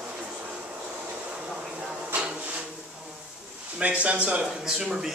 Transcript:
To make sense out of consumer behavior.